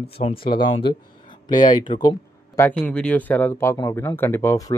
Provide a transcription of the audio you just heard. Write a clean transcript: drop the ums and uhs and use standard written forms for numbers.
சவுண்ட்ஸில் தான் வந்து ப்ளே ஆகிட்டு இருக்கும். பேக்கிங் வீடியோஸ் யாராவது பார்க்கணும் அப்படின்னா கண்டிப்பாக ஃபுல்லாக.